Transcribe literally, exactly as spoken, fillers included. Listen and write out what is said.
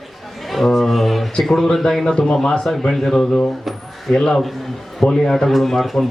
ಆ, ಚಿಕ್ಕ ಹುಡುಗರಿದ್ದಾಗಿಂದ ತುಂಬ ಮಾಸಾಗಿ ಬೆಳೆದಿರೋದು, ಎಲ್ಲ ಪೋಲಿ ಆಟಗಳು ಮಾಡ್ಕೊಂಡು.